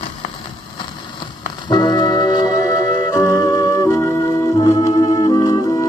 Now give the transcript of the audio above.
(no speech)